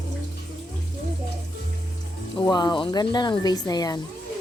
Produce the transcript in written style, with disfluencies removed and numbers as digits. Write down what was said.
Wow, ang ganda ng vase na yan.